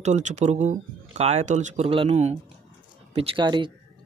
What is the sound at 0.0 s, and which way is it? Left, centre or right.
Speech, right.